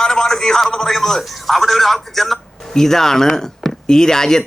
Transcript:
ബീഹാർ എന്ന് പറയുന്നത്. അവിടെ ഒരാൾക്ക് ജന്മ ഇതാണ് ഈ രാജ്യത്തെ.